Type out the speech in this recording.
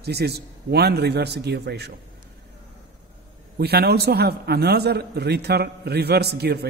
This is one reverse gear ratio. We can also have another reverse gear.